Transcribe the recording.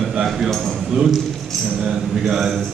Back me up on flute, and then we got